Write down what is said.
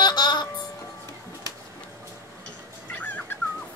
It.